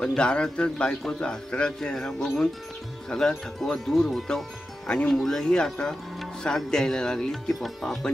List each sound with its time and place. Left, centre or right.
0.0 s speech: centre
4.8 s speech: centre